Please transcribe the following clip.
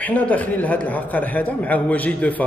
حنا داخلين لهذا العقار هذا مع هو جاي deux.